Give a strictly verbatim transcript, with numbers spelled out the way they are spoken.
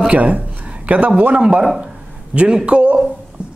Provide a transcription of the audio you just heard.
क्या है? कहता वो नंबर जिनको।